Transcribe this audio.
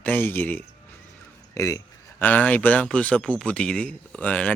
தான் இருக்குது இது. ஆனால் இப்போ தான் புதுசாக பூ பூத்திக்குது.